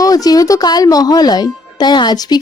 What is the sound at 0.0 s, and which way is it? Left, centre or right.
Speech, left.